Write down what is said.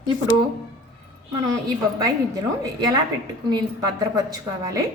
ఇప్పుడు మనం ఈ బొప్పాయి గింజలు ఎలా పెట్టుకుని భద్రపరచుకోవాలి.